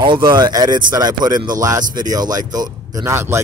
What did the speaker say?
All the edits that I put in the last video, like, they're not like